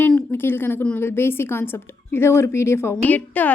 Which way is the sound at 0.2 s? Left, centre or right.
Left.